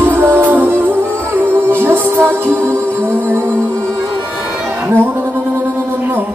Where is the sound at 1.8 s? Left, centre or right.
Right.